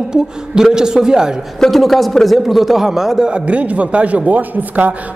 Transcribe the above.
Durante a sua viagem. Então aqui no caso, por exemplo, do Hotel Ramada, a grande vantagem, eu gosto de ficar